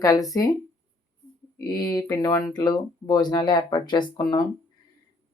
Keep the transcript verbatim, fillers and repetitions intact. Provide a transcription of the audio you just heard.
కలిసి ఈ పిండి వంటలు, భోజనాలు ఏర్పాటు చేసుకున్నాం.